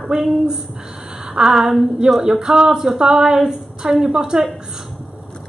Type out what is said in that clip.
Wings, your calves, your thighs, tone your buttocks.